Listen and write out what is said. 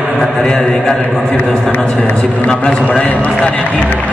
Me encantaría dedicarle el concierto de esta noche, así que un aplauso para ella. No está ni aquí, pero.